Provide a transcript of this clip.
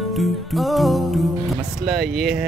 मसला ये है।